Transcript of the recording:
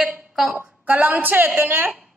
કલમ છે તેને.